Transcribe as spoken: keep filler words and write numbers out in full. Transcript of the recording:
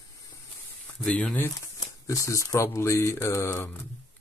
The unit, this is probably um,